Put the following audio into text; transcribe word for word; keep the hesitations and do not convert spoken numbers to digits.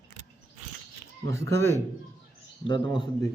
ওষুধ খাবে? দাও, তোমার ওষুধ দিই।